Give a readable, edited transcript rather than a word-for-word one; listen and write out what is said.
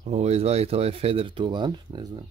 Ovo izvadite ovaj feder tu van, ne znam.